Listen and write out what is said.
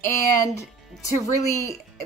And to really